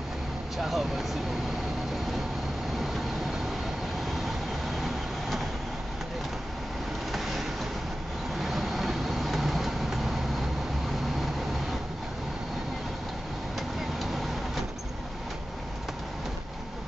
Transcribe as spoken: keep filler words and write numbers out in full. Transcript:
Ciao Massimo. Ciao ciao. Lei.